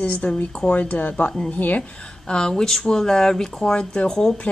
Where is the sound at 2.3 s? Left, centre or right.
Centre.